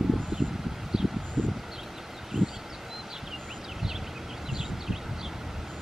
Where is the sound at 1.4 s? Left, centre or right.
Centre.